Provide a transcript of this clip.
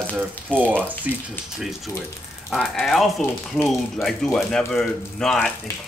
4 citrus trees to it. I also include, I never not include.